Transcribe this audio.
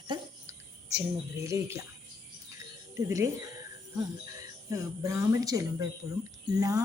ചിന്മുദ്രയിലിരിക്കുക. ഇതിൽ ഭ്രാമരി ചൊല്ലുമ്പോൾ എപ്പോഴും ലാ.